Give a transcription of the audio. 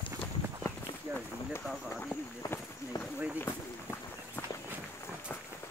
Kia zi le ta va di le nei lou mai di.